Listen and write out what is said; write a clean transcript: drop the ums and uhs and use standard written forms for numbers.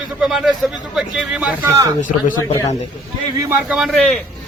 रुपये मान रे, 26 रुपये केवी मार्का. 426 रुपये सुपर कांदे. केवी मार्का मान रे.